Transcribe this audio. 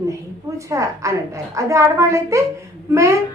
నహీ పూఛా అని అంటారు. అదే ఆడవాళ్ళైతే మే.